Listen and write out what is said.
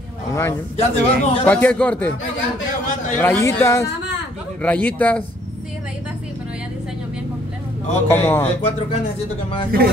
Un año. Ya te va. Cualquier corte. Rayitas. Rayitas. Sí, rayitas sí, pero ya diseño bien complejo. ¿No? Okay. ¿Cómo? El 4K necesito que más.